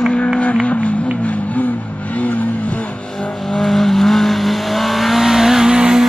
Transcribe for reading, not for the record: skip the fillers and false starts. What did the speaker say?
(no speech)